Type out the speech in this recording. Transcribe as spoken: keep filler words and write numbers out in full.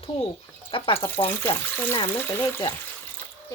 ทูกับปลากระป๋องจ้ะใส่น้ำลงไปเลยจ้ะ